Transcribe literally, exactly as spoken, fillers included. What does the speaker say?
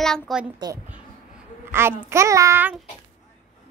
Lang konti. Add ka lang.